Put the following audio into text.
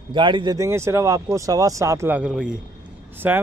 गाड़ी दे देंगे सिर्फ आपको 7.25 लाख रुपए की।